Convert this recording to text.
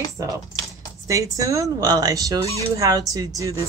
So stay tuned while I show you how to do this.